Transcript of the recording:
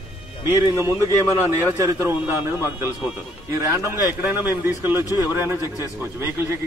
మీరు ఇంత ముందుకు ఏమైనా నేర చరిత్ర ఉందా అనేది మాకు తెలిసిపోతుంది. ఈ ర్యాండమ్ గా ఎక్కడైనా మేము తీసుకెళ్ళొచ్చు, ఎవరైనా చెక్ చేసుకోవచ్చు. Vehicle checking.